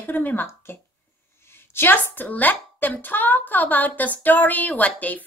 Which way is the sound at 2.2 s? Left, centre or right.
Left.